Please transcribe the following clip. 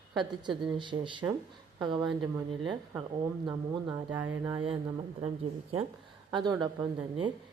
കത്തിച്ചതിന് ശേഷം ഭഗവാന്റെ മുന്നിൽ ഓം നമോ നാരായണായ എന്ന മന്ത്രം ജപിക്കാം. അതോടൊപ്പം തന്നെ.